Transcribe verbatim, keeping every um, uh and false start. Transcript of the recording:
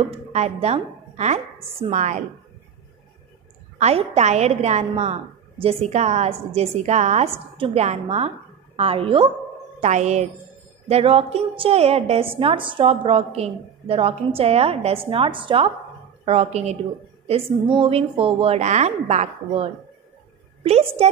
Looked at them and smiled. Are you tired, Grandma? Jessica asked. Jessica asked to Grandma, "Are you tired?" The rocking chair does not stop rocking. The rocking chair does not stop rocking. It is moving forward and backward. Please tell.